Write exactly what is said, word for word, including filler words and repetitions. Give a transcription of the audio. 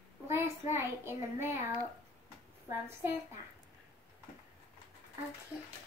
Last night in the mail from Santa. Okay.